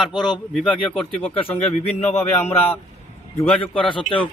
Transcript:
তারপরও বিভাগীয় কর্তৃপক্ষের সঙ্গে বিভিন্নভাবে আমরা যোগাযোগ করা সত্ত্বেও।